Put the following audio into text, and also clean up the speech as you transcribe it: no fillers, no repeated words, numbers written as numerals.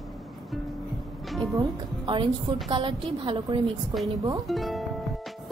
এবং orange food কালারটি ভালো করে মিক্স করে নিব।